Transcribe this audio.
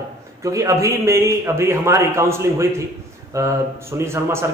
क्योंकि अभी हमारी काउंसलिंग हुई थी सुनील शर्मा सर।